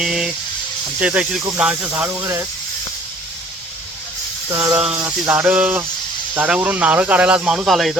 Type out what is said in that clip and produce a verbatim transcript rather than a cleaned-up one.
आमच्या इथं ॲक्च्युली खूप नारळाचे झाड वगैरे आहेत, तर अं, ती झाडं झाडावरून नारळ काढायला आज माणूस आला इथं.